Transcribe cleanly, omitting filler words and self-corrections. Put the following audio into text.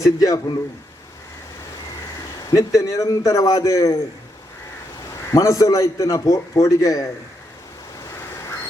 ಸಿದ್ಧಿ ಆಪುಂಡು. ನಿತ್ಯ ನಿರಂತರವಾದ ಮನಸ್ಸುಲ ಇತ್ತನ ಪೋಡಿಗೆ.